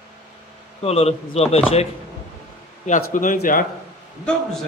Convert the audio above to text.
Kolor z ławeczek. Jacku, no więc jak? Dobrze.